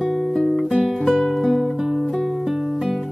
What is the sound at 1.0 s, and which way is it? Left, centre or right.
Music, centre.